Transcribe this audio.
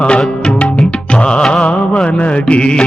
పావన.